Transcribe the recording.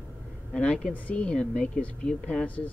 And I can see him make his few passes.